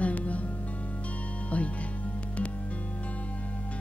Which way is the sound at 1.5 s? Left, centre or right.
Left.